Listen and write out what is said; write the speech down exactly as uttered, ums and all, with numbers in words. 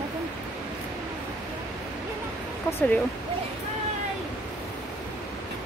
कसरी हो?